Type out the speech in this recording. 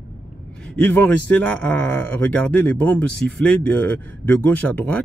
Ils vont rester là à regarder les bombes siffler de gauche à droite.